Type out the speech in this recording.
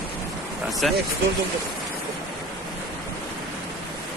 Pense. Neyse, dur.